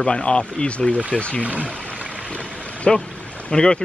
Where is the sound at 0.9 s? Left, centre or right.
Left.